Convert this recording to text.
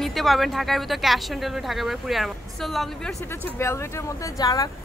নিতে পারবেন ঢাকার ভিতর cash on delivery, ঢাকার বাইরে courier. So lovely viewers, এটা হচ্ছে ভেলভেটের মধ্যে। যারা